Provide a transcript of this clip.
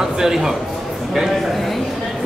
Not very hard. Okay?